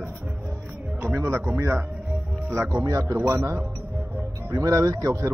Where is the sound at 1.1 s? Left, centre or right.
Right.